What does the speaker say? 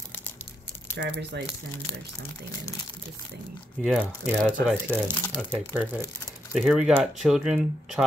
Driver's license or something in this thing. Yeah, that's what I said. Okay, perfect. So here we got children,